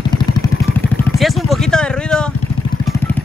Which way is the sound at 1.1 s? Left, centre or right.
Centre.